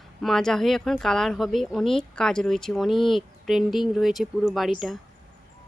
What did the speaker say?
মাজা হয়ে এখন কালার হবে, অনেক কাজ রয়েছে, অনেক ট্রেন্ডিং রয়েছে পুরো বাড়িটা।